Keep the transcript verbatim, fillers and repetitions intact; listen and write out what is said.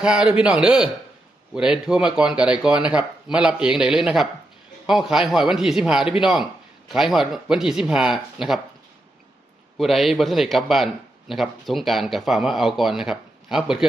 คาเด้อพี่น้องเด้อผู้ใดโทรมาก่อนก็ได้ก่อนนะครับ มารับเองได้เลยนะครับ ห้องขายหอยวันที่สิบห้าเด้อพี่น้อง ขายหอยวันที่สิบห้านะครับ ผู้ใดบ่ทันได้กลับบ้านนะครับ สงกรานต์กับฝากมาเอาก่อนนะครับเอาเปิดเครื่อง